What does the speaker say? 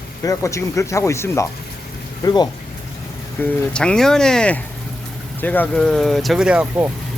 그래갖고 지금 그렇게 하고 있습니다. 그리고 그 작년에 제가 그 저거 돼갖고.